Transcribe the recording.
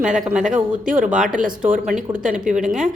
மிதக்க மிதக்க ஊற்றி ஒரு பாட்டிலில் ஸ்டோர் பண்ணி கொடுத்து அனுப்பி விடுங்க.